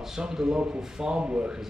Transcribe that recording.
Some of the local farm workers.